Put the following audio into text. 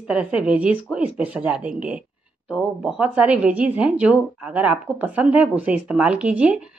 इस तरह से वेजीज़ को इस पे सजा देंगे। तो बहुत सारे वेजीज़ हैं जो अगर आपको पसंद है उसे इस्तेमाल कीजिए।